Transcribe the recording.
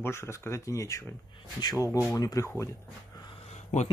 Больше рассказать и нечего. Ничего в голову не приходит. Вот.